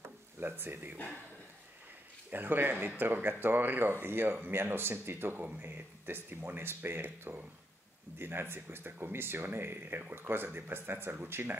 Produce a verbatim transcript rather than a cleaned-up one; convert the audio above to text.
La C D U. E allora l'interrogatorio, io mi hanno sentito come testimone esperto dinanzi a questa commissione, era qualcosa di abbastanza allucinante.